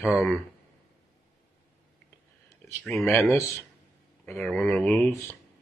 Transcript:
Extreme Madness, whether I win or lose.